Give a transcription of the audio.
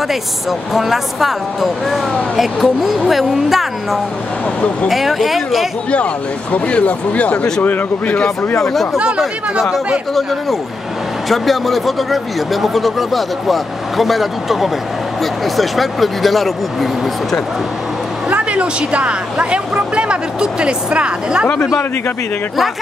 Adesso con l'asfalto è comunque un danno. Coprire la fluviale. Cioè questo volevano coprire la fluviale qua? No, l'avevano l'abbiamo fatto togliere noi. Ci abbiamo le fotografie, abbiamo fotografato qua come era tutto com'è. Questo è sperpero di denaro pubblico questo. Certo. La velocità è un problema per tutte le strade. Però mi pare di capire che qua.